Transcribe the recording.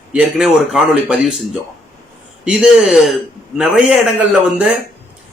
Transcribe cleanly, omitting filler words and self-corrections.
ஏற்கனவே ஒரு காணொளி பதிவு செஞ்சோம். இது நிறைய இடங்கள்ல வந்து